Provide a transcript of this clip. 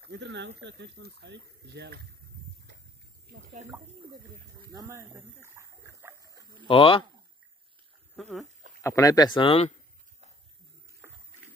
Entra na água, fica quente, quando sai, gela. Mas não deveria fazer isso. Não, mas... Ó. A panela de pressão.